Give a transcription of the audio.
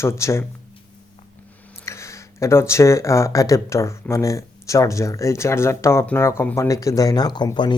হচ্ছে এটা হচ্ছে অ্যাডাপ্টার, মানে চার্জার। এই চার্জারটাও আপনারা কোম্পানিকে দেয় না, কোম্পানি।